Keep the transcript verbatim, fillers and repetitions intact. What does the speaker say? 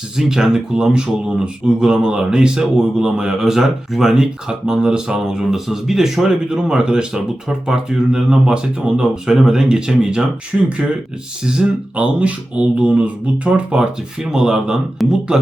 Sizin kendi kullanmış olduğunuz uygulamalar neyse o uygulamaya özel güvenlik katmanları sağlamak zorundasınız. Bir de şöyle bir durum var arkadaşlar. Bu third party ürünlerinden bahsettim. Onu da söylemeden geçemeyeceğim. Çünkü sizin almış olduğunuz bu third party firmalardan mutlaka.